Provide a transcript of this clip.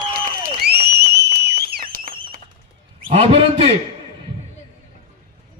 అభివృద్ధి.